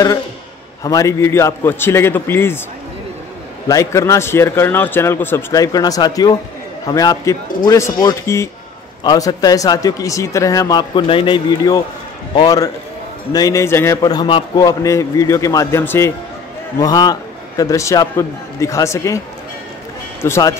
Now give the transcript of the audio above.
अगर हमारी वीडियो आपको अच्छी लगे तो प्लीज़ लाइक करना, शेयर करना और चैनल को सब्सक्राइब करना। साथियों, हमें आपके पूरे सपोर्ट की आवश्यकता है साथियों कि इसी तरह हम आपको नई नई वीडियो और नई नई जगह पर हम आपको अपने वीडियो के माध्यम से वहाँ का दृश्य आपको दिखा सकें। तो साथियों।